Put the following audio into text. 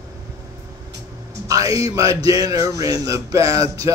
I eat my dinner in the bathtub.